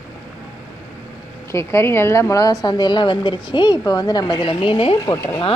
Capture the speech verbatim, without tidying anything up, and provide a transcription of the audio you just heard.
Okay, கறி நல்லா மிளகா சாந்து எல்லாம் வந்துருச்சு. இப்போ வந்து நம்ம இதில் மீன் போட்டுடலாம்.